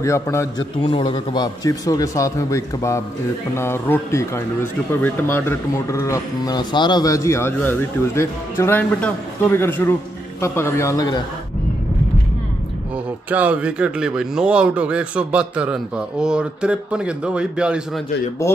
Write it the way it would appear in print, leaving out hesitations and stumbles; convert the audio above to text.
गया अपना जैतून वाला का कबाब, चिप्स हो गए साथ में भाई कबाब, अपना रोटी काइंड ऑफ, इसके ऊपर भाई टमाटर टमाटर अपना सारा वेज ही आज जो है अभी ट्यूसडे चल रहा है बेटा, तो भी कर शुरू, पापा का भी आन लग रहा है। ओहो क्या विकेट ली भाई, 9 आउट हो गए 172 रन पर और 53 गेंदों भाई 42 रन चाहिए। बहुत।